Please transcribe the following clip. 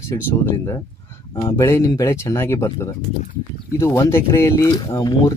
ಸಿಡಿಸೋದ್ರಿಂದ ನಿಮ್ಮ ಬೆಳೆ ಚೆನ್ನಾಗಿ ಬರ್ತದೆ. ಇದು 1 ಎಕರೆಯಲ್ಲಿ 3.